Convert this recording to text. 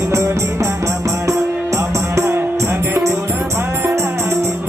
तिम्रो लीला अपार अपार लगाइदेऊ न भाडा।